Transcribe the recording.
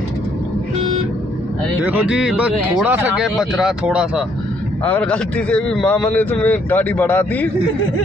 अरे देखो जी, बस थोड़ा सा गैप बच रहा, थोड़ा सा। अगर गलती से भी मामा ने इसमें गाड़ी बढ़ा दी।